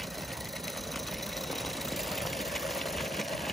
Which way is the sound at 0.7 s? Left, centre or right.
Centre.